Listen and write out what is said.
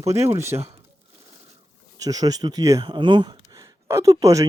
Подивлюся, чи щось тут є. А ну, а тут теж.